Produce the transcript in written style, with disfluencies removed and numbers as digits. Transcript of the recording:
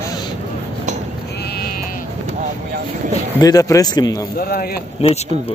Beda press kimdan? Nechi pul bu?